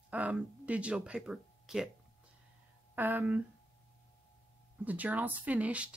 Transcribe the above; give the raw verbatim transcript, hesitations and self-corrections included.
um, digital paper kit. Um, the journal's finished.